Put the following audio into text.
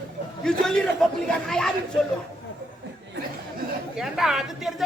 நீ சொல்லிடுற பப்ளிக்கா, நான் யாருன்னு சொல்லுவேன். ஏண்டா அது தெரிஞ்ச?